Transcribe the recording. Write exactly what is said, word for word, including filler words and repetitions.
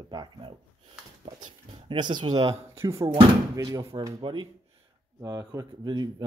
Backing out. But I guess this was a two for one video for everybody. Uh, quick video.